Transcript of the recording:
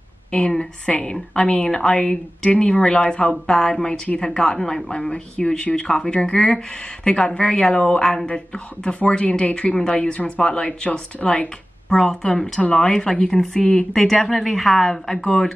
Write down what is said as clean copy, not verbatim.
Insane. I mean, I didn't even realize how bad my teeth had gotten. I'm a huge, huge coffee drinker. They've gotten very yellow, and the 14-day treatment that I used from Spotlight just like brought them to life. Like you can see, they definitely have a good